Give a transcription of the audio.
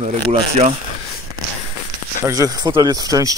Regulacja. Także fotel jest w części.